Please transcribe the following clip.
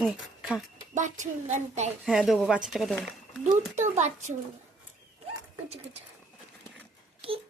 নে, খা। বাথরুম আনতাই। হ্যাঁ, দেবো, বাচ্চাটাকে দেবো। দুটো বাথরুম। কুচু কুচু। কি?